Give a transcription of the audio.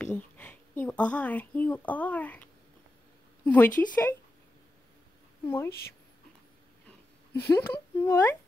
You are. You are. What'd you say? Mush. What?